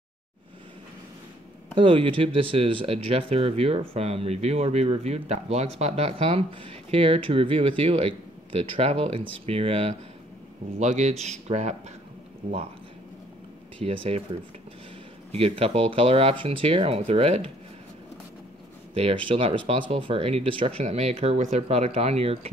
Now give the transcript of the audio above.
Hello YouTube, this is Jeff the Reviewer from revieworbereviewed.blogspot.com here to review with you the Travel Inspira luggage strap lock, TSA approved. You get a couple color options here. I went with the red. They are still not responsible for any destruction that may occur with their product on your